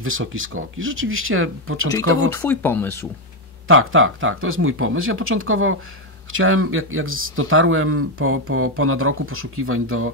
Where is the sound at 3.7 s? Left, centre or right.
Right.